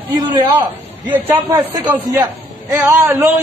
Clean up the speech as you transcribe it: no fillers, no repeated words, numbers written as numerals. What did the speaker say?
ပြည်သူတွေဟာ ဒီအကြမ်းဖက်စစ်ကောင်စီရဲ့ အင်အားအလုံး